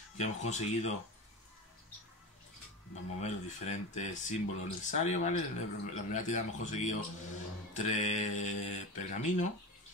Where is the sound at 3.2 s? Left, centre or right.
Centre.